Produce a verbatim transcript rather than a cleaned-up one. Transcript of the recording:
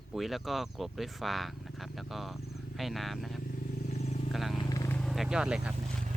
ปุ๋ยแล้วก็กลบด้วยฟางนะครับ แล้วก็ให้น้ำนะครับ กำลังแตกยอดเลยครับเนี่ย